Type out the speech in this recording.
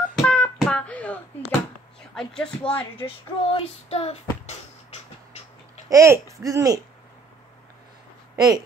Yeah, I just want to destroy stuff. Hey, excuse me. Hey.